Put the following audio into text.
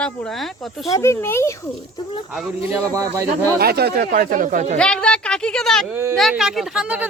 পোড়া, হ্যাঁ, কত সুন্দর। আগুন কিনে আবার বাইরে। চলো চলো করে চলো করে চলো। দেখ দেখ কাকিকে দেখ, দেখ কাকি ধান্দাটা।